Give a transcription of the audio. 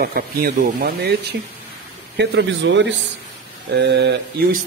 A capinha do manete, retrovisores e o